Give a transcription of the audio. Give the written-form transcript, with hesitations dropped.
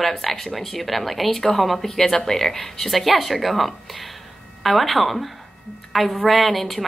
What I was actually going to do, but I'm like, I need to go home. I'll pick you guys up later. She was like, yeah, sure, go home. I went home. I ran into my